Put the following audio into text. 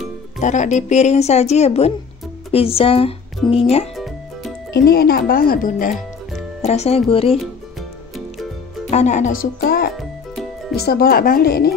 Taruh di piring saja ya Bun, pizza mie-nya. Ini enak banget Bunda, rasanya gurih. Anak-anak suka, bisa bolak-balik nih.